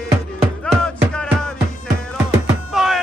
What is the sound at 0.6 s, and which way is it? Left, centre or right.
Music, centre.